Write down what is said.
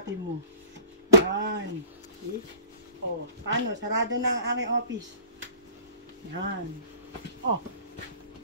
Mo. Yan. See? Oh, paano? Sarado na ang aking office. Yan. Oh.